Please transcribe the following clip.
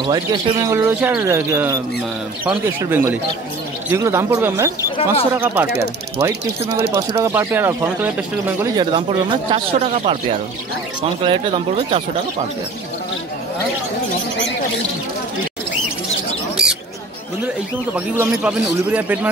White crested Bengali রয়েছে আর von crested Bengali, যেগুলো দাম পড়বে আপনার 500 টাকা per pair. White crested Bengali 500 টাকা পার পেয়ার, আর von colour crested Bengali যেটা দাম পড়বে আপনার 400 টাকা per pair. Von কালারেরটার দাম পড়বে 400 টাকা পার পেয়ার। বন্ধুরা, এই সমস্ত পাখিগুলো আপনি পাবেন উলুবেড়িয়া পেট।